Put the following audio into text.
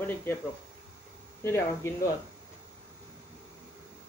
บ่ได้เก็บหรอก นี่เดี๋ยวกินด้วย